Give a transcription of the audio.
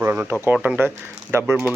ആണ് കേട്ടോ. കോട്ടന്റെ ഡബിൾ.